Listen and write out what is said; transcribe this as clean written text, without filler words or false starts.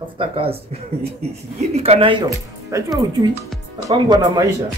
Tafuta kazi. Hii ni Kanairo. Najua hujui. Napangwa na maisha.